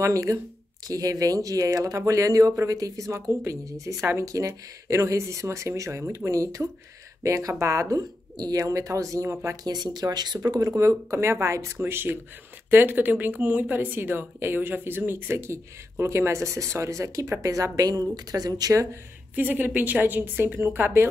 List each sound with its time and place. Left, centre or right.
0.0 s a woman's voice: right
8.4 s a woman's voice: right
9.3 s speech: right
9.7 s speech: right
10.4 s speech: right
10.8 s a woman's voice: right
11.8 s a woman's voice: right
17.7 s speech: right
19.3 s a woman's voice: right